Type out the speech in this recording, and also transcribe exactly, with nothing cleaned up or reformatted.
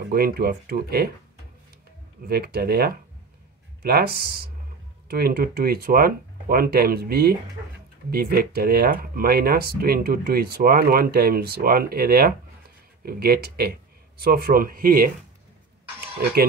We're going to have two A vector there plus two into two, it's one, one times B, B vector there, minus two into two, it's one, one times one A there, you get A. So from here you can